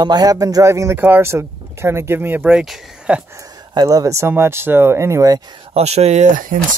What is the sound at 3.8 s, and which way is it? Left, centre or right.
Speech, right.